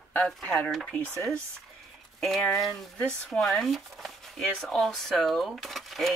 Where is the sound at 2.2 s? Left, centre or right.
Centre.